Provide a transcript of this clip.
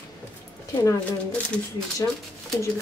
Kenarlarını da düzleyeceğim. Önce bir